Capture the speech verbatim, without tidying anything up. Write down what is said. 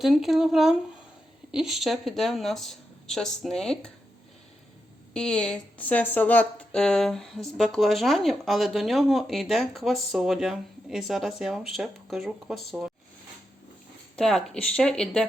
Один кілограм. І ще піде у нас часник. І це салат е, з баклажанів, але до нього йде квасоля. І зараз я вам ще покажу квасолю. Так, і ще йде.